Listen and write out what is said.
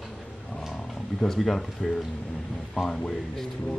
Because we got to prepare and find ways to.